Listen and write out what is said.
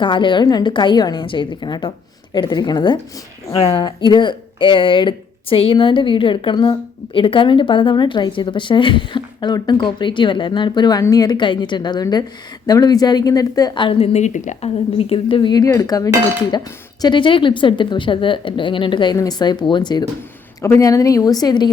കാലുകളും രണ്ട് കൈയുമാണ് ഞാൻ ചെയ്തിരിക്കുന്നത് കേട്ടോ, എടുത്തിരിക്കുന്നത്. ഇത് ചെയ്യുന്നതിന്റെ വീഡിയോ എടുക്കാൻ വേണ്ടി പലതവണ ട്രൈ ചെയ്തു, പക്ഷേ ആൾ ഒട്ടും കോപ്പറേറ്റീവ് അല്ലായിരുന്നു. ആളിപ്പോൾ ഒരു 1 ഇയർ കഴിഞ്ഞിട്ടുണ്ട്. അതുകൊണ്ട് നമ്മൾ വിചാരിക്കുന്നിടത്ത് ആൾ നിന്ന് കിട്ടില്ല. അതുകൊണ്ട് എനിക്കിതിന്റെ വീഡിയോ എടുക്കാൻ വേണ്ടി പറ്റിയില്ല. ചെറിയ ചെറിയ ക്ലിപ്സ് എടുത്തിരുന്നു, പക്ഷേ അത് എങ്ങനെ എന്റെ കയ്യിൽ നിന്ന് മിസ്സായി പോവുകയും ചെയ്തു. അപ്പോൾ ഞാനതിനെ യൂസ് ചെയ്തിരിക്കുന്നത്.